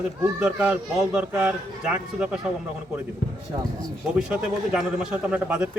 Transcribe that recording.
বুট দরকার, বল দরকার, যা কিছু দরকার সব আমরা ওখানে করে দিব। ভবিষ্যতে বলতে জানুয়ারি মাসে হয়তো আমরা একটা বাজেট।